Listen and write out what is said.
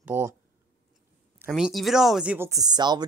I mean, even though I was able to salvage